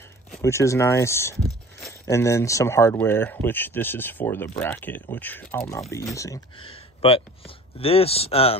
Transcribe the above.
which is nice. And then some hardware, which this is for the bracket, which I'll not be using. But this